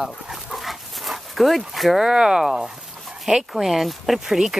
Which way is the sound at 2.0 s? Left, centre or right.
Centre.